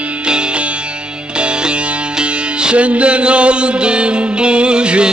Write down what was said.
Senden aldım bu.